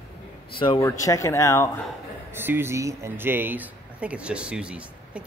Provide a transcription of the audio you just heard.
So we're checking out Susie and Jay's. I think it's just Susie's. I think